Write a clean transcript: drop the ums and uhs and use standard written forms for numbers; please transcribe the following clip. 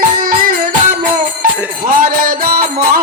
Ram Hare Ram.